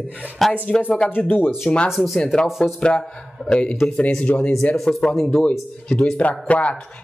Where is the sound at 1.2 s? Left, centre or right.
Left.